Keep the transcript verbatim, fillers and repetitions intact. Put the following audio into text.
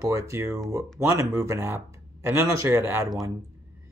If you want to move an app, and then I'll show you how to add one.